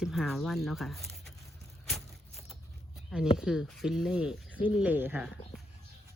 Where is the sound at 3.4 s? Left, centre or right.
Centre.